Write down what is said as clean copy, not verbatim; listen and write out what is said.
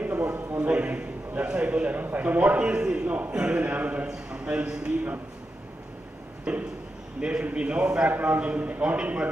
About 490. That's why I told around 5. So what is the, no, that is an average, sometimes three. There should be no backlog in accounting for.